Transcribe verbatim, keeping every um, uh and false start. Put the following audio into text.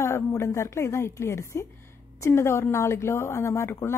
முடிந்தா இருக்குல்ல, இதுதான் இட்லி அரிசி. சின்னதாக ஒரு நாலு கிலோ அந்த மாதிரி இருக்கும்ல.